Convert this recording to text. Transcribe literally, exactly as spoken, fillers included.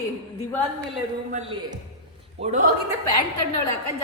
ದಿವಾನ್ ಮೇಲೆ ರೂಮಲ್ಲಿ ಒಡೋಗಿದ್ದೆ ಪ್ಯಾಂಟ್ ತಣ್ಣೋಳ ಅಕ್ಕ.